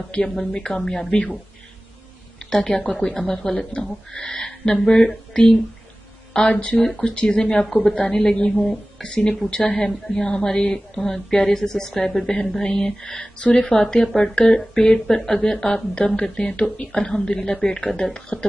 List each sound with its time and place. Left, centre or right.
0.5 s speech: left
1.1 s speech: left
2.5 s a woman's voice: centre
4.1 s speech: left
6.5 s speech: left
6.8 s a woman's voice: centre
7.2 s a woman's voice: centre
10.2 s a woman's voice: left